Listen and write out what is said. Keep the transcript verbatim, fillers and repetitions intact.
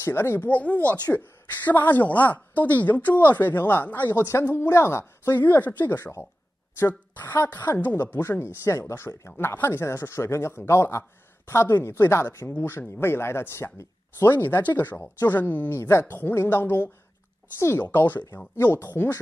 起来这一波，我去，十八九了，都得已经这水平了，那以后前途无量啊！所以越是这个时候，其实他看重的不是你现有的水平，哪怕你现在是水平已经很高了啊，他对你最大的评估是你未来的潜力。所以你在这个时候，就是你在同龄当中，既有高水平，又同时。